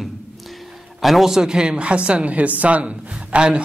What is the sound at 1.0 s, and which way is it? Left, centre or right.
Speech, centre.